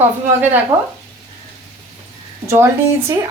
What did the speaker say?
Coffee মাগে দেখো জল নিয়েছি।